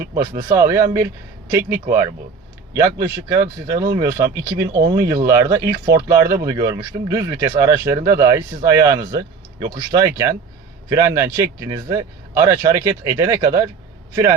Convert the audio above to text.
Tutmasını sağlayan bir teknik var bu. Yaklaşık yanılmıyorsam 2010'lu yıllarda ilk Ford'larda bunu görmüştüm. Düz vites araçlarında dahi siz ayağınızı yokuştayken frenden çektiğinizde araç hareket edene kadar fren